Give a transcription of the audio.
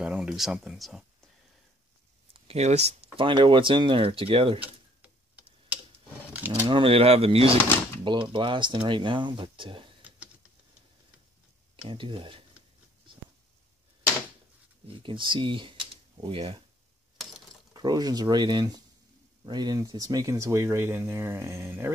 I don't do something. So, okay, let's find out what's in there together. Now, normally I'd have the music blasting right now, but can't do that. So you can see, oh yeah, corrosion's right in. It's making its way right in there, and everything.